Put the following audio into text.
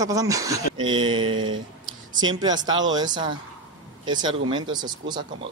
Está pasando? Siempre ha estado ese argumento, esa excusa como